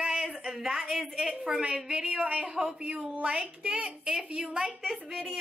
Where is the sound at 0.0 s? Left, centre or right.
Centre.